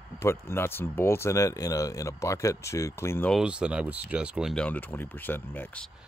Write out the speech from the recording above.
put nuts and bolts in it in a bucket to clean those, then I would suggest going down to 20% mix.